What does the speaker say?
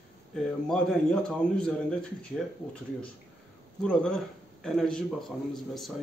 Maden yatağının üzerinde Türkiye oturuyor. Burada Enerji Bakanımız ve Sayın